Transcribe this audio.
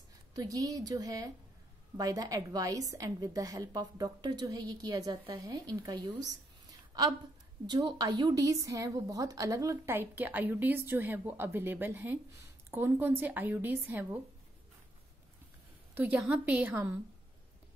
तो ये जो है by the advice and with the help of doctor जो है ये किया जाता है इनका यूज। अब जो आईयूडीज हैं वो बहुत अलग अलग टाइप के आईयूडीज जो हैं वो अवेलेबल हैं। कौन कौन से आईयूडीज हैं वो, तो यहाँ पे हम